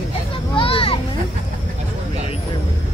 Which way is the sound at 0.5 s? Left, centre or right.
Left.